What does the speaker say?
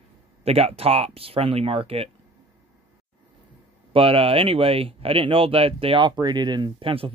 They got Tops Friendly Market. But anyway, I didn't know that they operated in Pennsylvania.